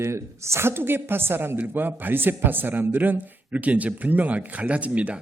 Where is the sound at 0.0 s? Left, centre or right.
Right.